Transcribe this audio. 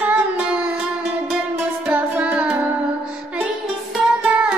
محمد المصطفى عليه السلام.